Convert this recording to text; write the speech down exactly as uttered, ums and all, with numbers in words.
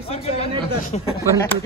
One two.